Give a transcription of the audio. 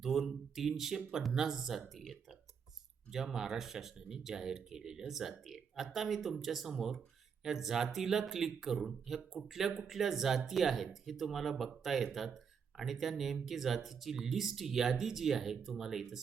350 जाती येतात, ज्या महाराष्ट्र शासनाने जाहीर केलेल्या जाती आहेत. आता मी तुमच्यासमोर ह्या जातीला क्लिक करून ह्या कुठल्या कुठल्या जाती आहेत हे तुम्हाला बघता येतात आणि त्या नेमकी जातीची लिस्ट, यादी जी आहे तुम्हाला इथं.